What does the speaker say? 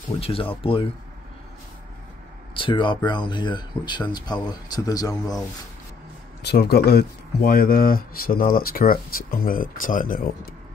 which is our blue, to our brown here, which sends power to the zone valve. So I've got the wire there, so now that's correct, I'm going to tighten it up.